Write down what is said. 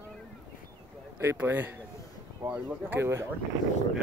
Ahí pa'. Wow, look at how dark it is.